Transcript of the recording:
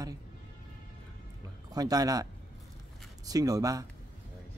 Đi. Khoanh tay lại. Xin lỗi ba.